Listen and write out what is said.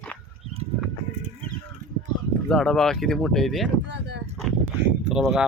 झाडं बघा किती मोठे आहे ते. तर बघा.